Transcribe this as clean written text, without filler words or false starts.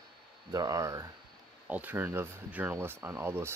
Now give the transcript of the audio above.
There are alternative journalists on all those